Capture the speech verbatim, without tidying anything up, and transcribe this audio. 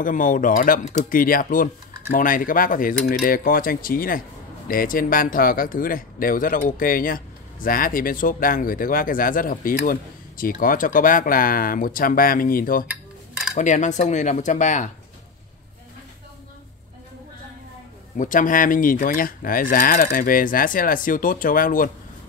Cái màu đỏ đậm cực kỳ đẹp luôn. Màu này thì các bác có thể dùng để đề co trang trí này, để trên ban thờ các thứ này đều rất là ok nhá. Giá thì bên shop đang gửi tới các bác cái giá rất hợp lý luôn. Chỉ có cho các bác là một trăm ba mươi nghìn thôi. Con đèn mang sông này là một trăm ba mươi à? một trăm hai mươi nghìn các bác nhá. Đấy, giá đợt này về giá sẽ là siêu tốt cho các bác luôn.